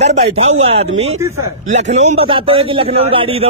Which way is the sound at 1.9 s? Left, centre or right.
Right.